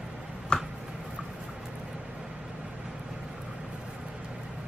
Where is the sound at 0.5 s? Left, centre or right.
Left.